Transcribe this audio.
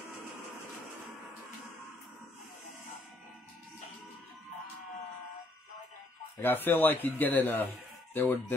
Like, I feel like you'd get in a... There